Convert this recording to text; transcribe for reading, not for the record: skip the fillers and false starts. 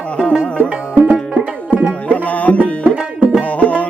দয়াল আমি।